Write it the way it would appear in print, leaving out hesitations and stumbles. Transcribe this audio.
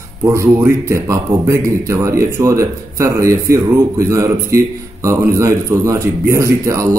Požurite, pa pobegnite, ova riječ ovdje, ferra je firru, koji znaju arapski, oni znaju da to znači bježite.